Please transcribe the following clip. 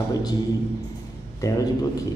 Aba de tela de bloqueio.